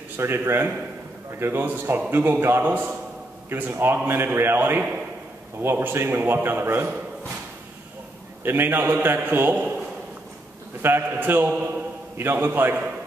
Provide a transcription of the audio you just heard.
Sergey Brin at Google. This is called Google Goggles. Give us an augmented reality of what we're seeing when we walk down the road. It may not look that cool. In fact, until you don't look like